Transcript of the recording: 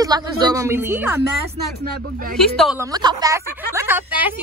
Lock this door when we leave. He got mad snacks in that book bag. He stole them. Look how fast. He